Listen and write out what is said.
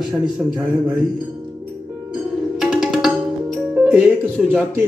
शाह ने समझाया, भाई एक सुजाति।